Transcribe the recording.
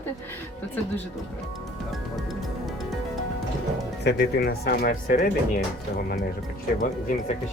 То це дуже добре. Це дитина саме всередині цього манежу, чи він захищає?